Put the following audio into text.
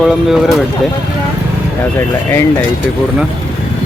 कोळंबी वगैरे भेटते. या साईडला एंड आहे इथे पूर्ण.